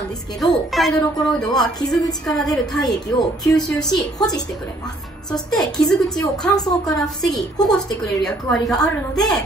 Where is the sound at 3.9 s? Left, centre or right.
Centre.